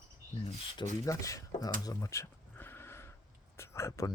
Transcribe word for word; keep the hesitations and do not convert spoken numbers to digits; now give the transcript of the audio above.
Nie wiem, czy to widać. Zaraz zobaczymy. Trochę.